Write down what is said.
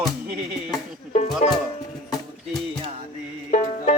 বলো। যদি আরেক।